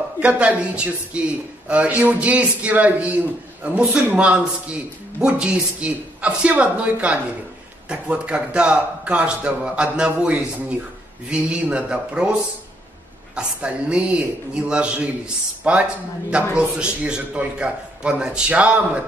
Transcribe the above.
Католический, иудейский раввин, мусульманский, буддийский, а все в одной камере. Так вот, когда каждого одного из них вели на допрос, остальные не ложились спать, допросы шли же только по ночам.